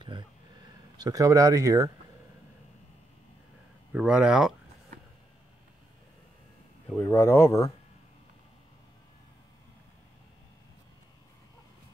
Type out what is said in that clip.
Okay, so coming out of here, we run out and we run over.